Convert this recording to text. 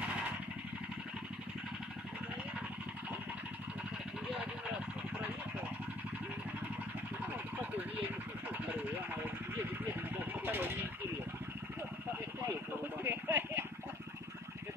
Я один раз проехал, ну, спокойно, я не спешу второй, она едет медленно, даже второй не интересно. Я побыстрее.